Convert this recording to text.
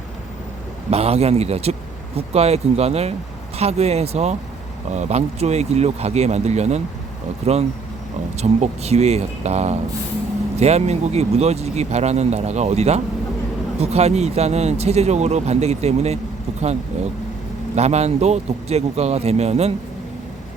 망하게 하는 길이다. 즉 국가의 근간을 파괴해서 망조의 길로 가게 만들려는 그런 전복 기회였다. 대한민국이 무너지기 바라는 나라가 어디다? 북한이 일단은 체제적으로 반대기 때문에 남한도 독재 국가가 되면은.